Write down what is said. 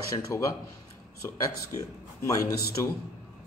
Quotient होगा। So x square minus 2।